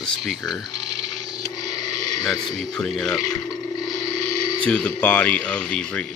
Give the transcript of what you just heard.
The speaker. That's me putting it up to the body of the